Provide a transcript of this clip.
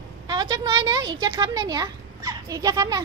เอาจักหน่อยนะ อีกจักคำนะเนี่ย อีกจักคำนะ